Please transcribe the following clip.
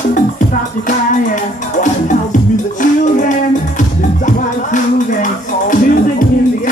Stop your crying. White house music. Children, white grooving. Music in the